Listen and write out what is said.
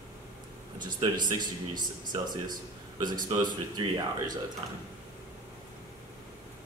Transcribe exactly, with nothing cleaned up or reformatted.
which is thirty-six degrees Celsius, was exposed for three hours at a time.